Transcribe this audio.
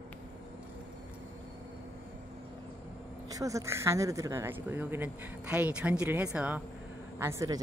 추워서 다 안으로 들어가가지고 여기는 다행히 전지를 해서 안 쓰러져.